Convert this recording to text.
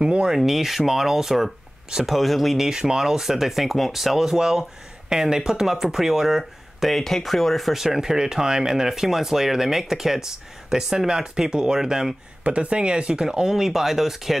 more niche models or supposedly niche models that they think won't sell as well, and they put them up for pre-order. They take pre-orders for a certain period of time, and then a few months later they make the kits, they send them out to the people who ordered them. But the thing is, you can only buy those kits.